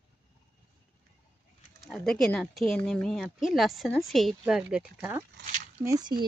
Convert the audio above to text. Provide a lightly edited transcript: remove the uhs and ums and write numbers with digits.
අද ගෙනත් තියෙන්නේ මේ අපි ලස්සන සීඩ් වර්ග ටිකක්. මේ සීඩ්.